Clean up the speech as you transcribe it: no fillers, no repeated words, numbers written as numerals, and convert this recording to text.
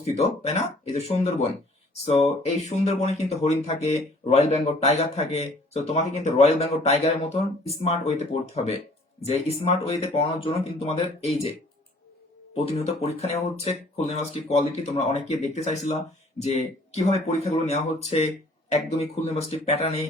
অবস্থিত, তাই না? এই যে সুন্দরবন। সো এই সুন্দরবনে কিন্তু হরিণ থাকে, রয়্যাল বেঙ্গল টাইগার থাকে। তো তোমাকে কিন্তু রয়্যাল বেঙ্গল টাইগারের মতন স্মার্ট ওয়েতে পড়তে হবে। যে স্মার্ট ওয়েতে পড়ানোর জন্য কিন্তু তোমাদের এই যে প্রতিনিয়ত পরীক্ষা নেওয়া হচ্ছে খুলনা ইউনিভার্সিটি কোয়ালিটি, তোমরা অনেকে দেখতে চাইছিলা যে কিভাবে পরীক্ষাগুলো নেওয়া হচ্ছে একদমই খুলনা ইউনিভার্সিটি প্যাটার্নে।